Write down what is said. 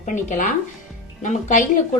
பண்ணிக்கலாம். நம்ம கையில் கூட.